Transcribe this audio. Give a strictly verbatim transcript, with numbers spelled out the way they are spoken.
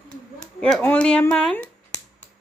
You're only a man?